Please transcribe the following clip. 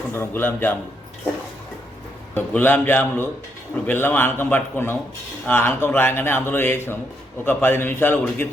గులాబ్ జాములు. గులాబ్ జాములు ఇప్పుడు బెల్లం ఆనకం పట్టుకున్నాం. ఆ ఆనకం రాగానే అందులో వేసినాము. ఒక 10 నిమిషాలు ఉడికి.